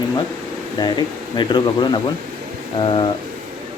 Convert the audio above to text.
मग direct metro पकडून आपण.